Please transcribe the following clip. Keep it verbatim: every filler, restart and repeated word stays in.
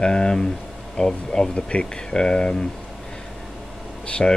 um, of, of the P I C. Um, so.